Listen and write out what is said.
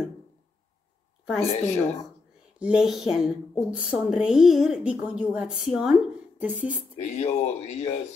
Weißt du noch? Lächeln und sonreír, die Konjugation, das ist Rio, ríes.